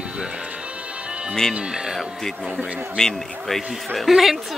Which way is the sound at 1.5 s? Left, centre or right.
Centre.